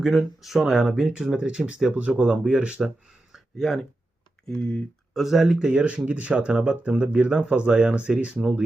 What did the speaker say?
Günün son ayağına 1300 metre çim pistte yapılacak olan bu yarışta yani özellikle yarışın gidişatına baktığımda birden fazla ayağının seri ismin olduğu.